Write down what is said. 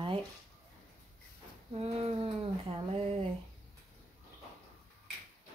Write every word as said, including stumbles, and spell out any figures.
อืมขามเอ้ย.